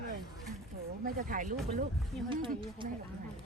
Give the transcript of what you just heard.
โอ้แม่จะถ่ายรูปกันลูก